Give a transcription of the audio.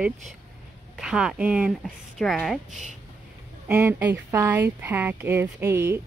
Cotton stretch, and a 5-pack is 8.